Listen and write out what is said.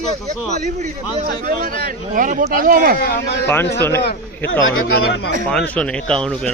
551 રૂપિયાનો, 551 રૂપિયાનો.